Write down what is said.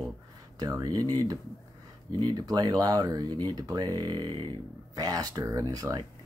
Tell me, you need to play louder, you need to play faster, and it's like,